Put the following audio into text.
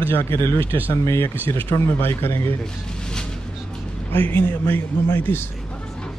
जाके railway station में या किसी रेस्टोरेंट में बाई करेंगे। Ay, this.